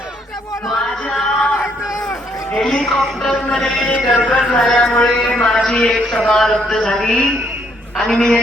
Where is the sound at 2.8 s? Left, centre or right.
Centre.